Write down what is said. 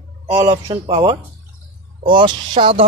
All option পাওয়ার, অসাধারণ।